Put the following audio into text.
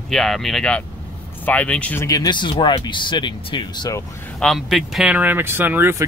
Yeah, I mean, I got 5 inches. Again, this is where I'd be sitting too. So, big panoramic sunroof.